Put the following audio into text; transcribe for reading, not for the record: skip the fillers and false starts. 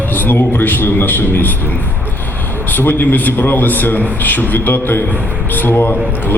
Знову прийшли в наше місто. Сьогодні ми зібралися, щоб віддати слова.